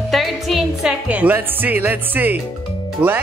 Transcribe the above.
13 seconds. Let's see, let's see.